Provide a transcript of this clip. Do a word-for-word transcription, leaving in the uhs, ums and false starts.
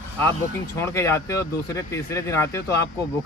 आप बुकिंग छोड़ के जाते हो, दूसरे तीसरे दिन आते हो तो आपको बुकिंग।